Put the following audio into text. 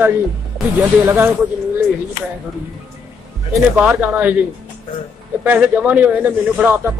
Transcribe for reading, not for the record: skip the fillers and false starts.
جی بھتیجے دے لگا، کوئی زمین لئی سی جی پیسے تھوڑی جیہی۔ ایہنے باہر جانا سی جی، تے پیسے جمع نہیں ہوئے، ایہنے مینوں پھڑا تا۔